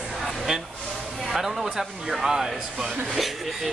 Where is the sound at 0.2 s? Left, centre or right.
Centre.